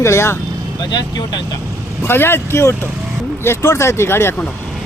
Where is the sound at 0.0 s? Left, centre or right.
Left.